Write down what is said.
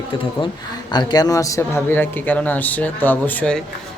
দেখতে থাকুন। আর কেন আসছে ভাবিরা, কী কারণে আসছে, তো অবশ্যই।